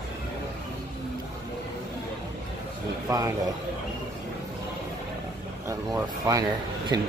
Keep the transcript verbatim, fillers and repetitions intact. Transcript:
And find a, a more finer